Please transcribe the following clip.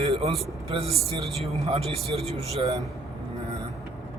Prezes stwierdził, Andrzej stwierdził, że